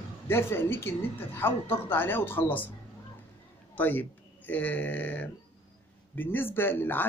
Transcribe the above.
دافع ليك ان انت تحاول تقضي عليها وتخلصها. طيب بالنسبة للعامل.